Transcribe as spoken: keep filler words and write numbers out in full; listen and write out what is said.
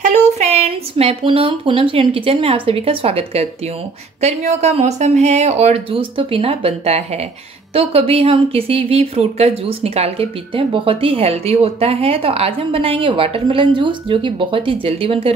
Hello friends, मैं Poonam Poonam श्रीअन्न kitchen में आप सभी का स्वागत करती हूँ। गर्मियों का मौसम है और जूस तो पीना बनता है, तो कभी हम किसी भी फ्रूट का जूस निकाल के पीते हैं, बहुत ही हेल्दी होता है। तो आज हम बनाएंगे वाटरमेलन जूस, जो कि बहुत ही जल्दी बनकर।